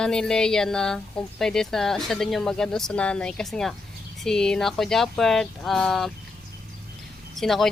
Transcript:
Ni Leia na kung pwede sa siya din yung mag sa nanay kasi nga si Nako Japert, si Nako.